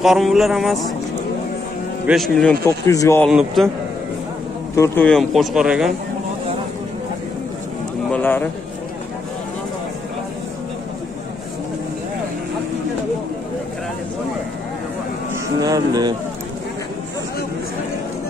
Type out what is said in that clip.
Qo'chqormi bular hammasi? 5 million 900 ga olinibdi. To'rtovi ham qo'chqor ekan. Dumbalari. Tushunarli.